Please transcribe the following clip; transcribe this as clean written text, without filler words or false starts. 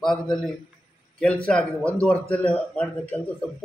ಭಾಗದಲ್ಲಿ ಕೆಲಸ ಆಗಿದೆ. ಒಂದು ವರ್ಷದಲ್ಲೇ ಮಾಡಿದ ಕೆಲಸ ಸಂಪೂರ್ಣ.